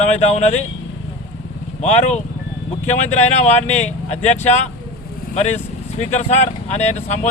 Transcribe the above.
అర్థమవుతా ఉన్నది. వారు ముఖ్యమంత్రి అయినా వారిని అధ్యక్ష మరి స్పీకర్ సార్ అనే.